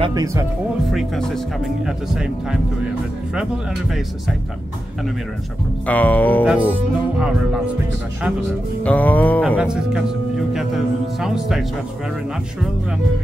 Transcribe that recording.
That means that all frequencies coming at the same time to the treble and the bass at the same time, and the mid-range, of course. Oh. That's no other loudspeaker that handles it. Oh. And that's it, you get a soundstage that's very natural and.